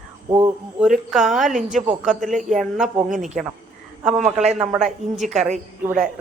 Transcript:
ഒരു 1/4 ഇഞ്ച് പൊക്കത്തിൽ എണ്ണ പൊങ്ങി നിൽക്കണം. അപ്പോൾ മക്കളെ, നമ്മുടെ ഇഞ്ചിക്കറി ഇവിടെ.